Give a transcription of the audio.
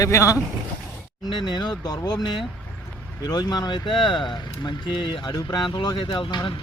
అయిపోయాం. నేను దొరబాబుని. ఈరోజు మనం అయితే మంచి అడవి ప్రాంతంలోకి అయితే వెళ్తున్నాం.